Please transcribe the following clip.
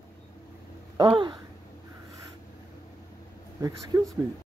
Ah, excuse me.